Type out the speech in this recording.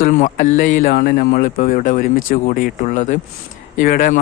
മുഅല്ലയിലാണ് നമ്മളിപ്പോൾ ഇവിടെ ഒരുമിച്ച് കൂടിയിട്ടുള്ളത്. ഇവിടെ.